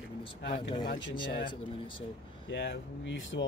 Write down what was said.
I can imagine, yeah. At the minute, so. Yeah, we used to